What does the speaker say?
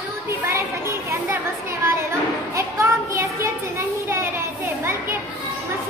भी बर्रे सगीर के अंदर बसने वाले लोग एक कौम की हैसियत से नहीं रह रहे थे, बल्कि।